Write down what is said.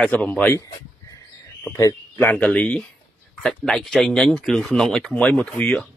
98ប្រភេទឡានកាលីសាច់ដៃខ្ចីញញគ្រឿងក្នុងឲ្យថ្មីមួយទ្វារ។